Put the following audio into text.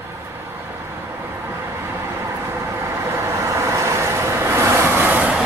(no speech)